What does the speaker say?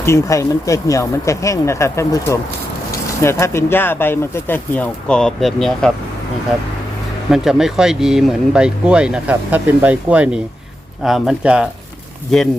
กิ่งไผ่มันจะเหี่ยวมันจะแห้งนะครับท่านผู้ชม เนี่ยถ้าเป็นหญ้าใบมันก็จะเหี่ยวกรอบแบบนี้ครับนี่ครับ มันจะไม่ค่อยดีเหมือนใบกล้วยนะครับ ถ้าเป็นใบกล้วยนี่ มันจะ เย็น